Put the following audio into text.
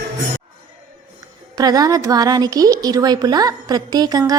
ప్రధాన ద్వారానికి ఇరువైపులా ప్రత్యేకంగా